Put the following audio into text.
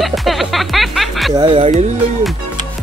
Kaya, ganun lang yun.